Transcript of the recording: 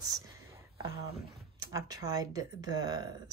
I've tried the